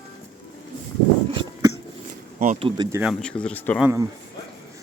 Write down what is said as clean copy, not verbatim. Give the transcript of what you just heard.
О, тут де діляночка з ресторанами.